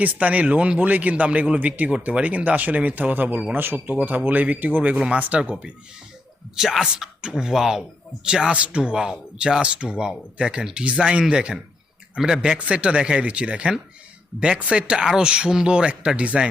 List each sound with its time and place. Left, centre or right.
0.0 s speech: right
6.6 s speech: centre; by 16.5 s right